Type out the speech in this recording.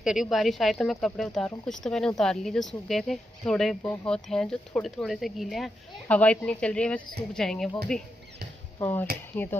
करी बारिश आए तो मैं कपड़े उतारूँ, कुछ तो मैंने उतार लिए जो सूख गए थे, थोड़े बहुत हैं जो थोड़े थोड़े से गीले हैं, हवा इतनी चल रही है वैसे सूख जाएंगे वो भी। और ये तो।